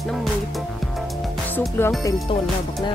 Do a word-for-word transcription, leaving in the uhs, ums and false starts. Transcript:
น้ำมูอยู่ สุกเหลืองเต็มต้นแล้วบักนาว